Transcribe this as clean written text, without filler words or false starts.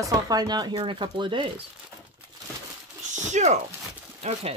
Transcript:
I'll find out here in a couple of days. So, okay,